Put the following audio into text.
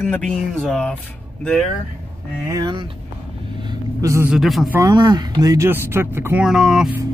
The beans off there, and this is a different farmer. They just took the corn off.